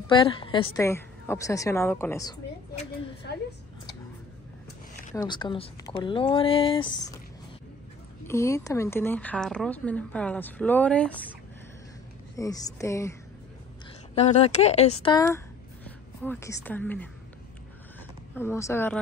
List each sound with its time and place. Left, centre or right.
0.1 s a woman's voice: centre
2.7 s speech: left
5.1 s a woman's voice: centre
8.3 s speech: centre
12.4 s a woman's voice: centre
14.1 s speech: left; by 17.1 s centre
18.3 s a woman's voice: centre